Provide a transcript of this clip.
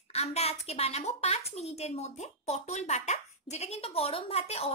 আমরা আজকে বানাবো 5 মিনিটের মধ্যে পটল বাটা, যেটা কিন্তু গরম ভাতে।